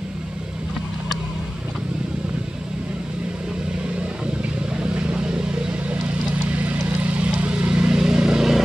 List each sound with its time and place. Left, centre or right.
4.7 s vehicle: right
6.5 s vehicle: right